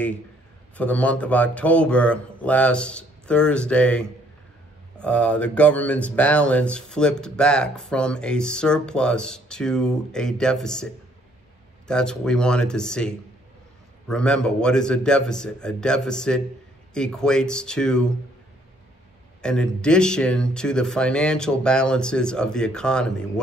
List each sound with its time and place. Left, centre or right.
0.7 s speech: centre
11.9 s speech: centre
19.4 s speech: centre